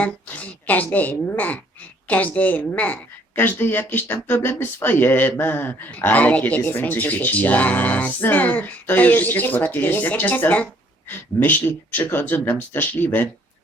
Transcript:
Każdy ma, każdy ma. Każdy jakieś tam problemy swoje ma, ale kiedy słońce świeci jasno, to już życie słodkie jest jak ciasto. Myśli przychodzą nam straszliwe.